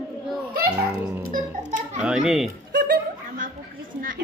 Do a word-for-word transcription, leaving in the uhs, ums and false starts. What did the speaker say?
Hmm. Nah, ini. Nama aku Krisna.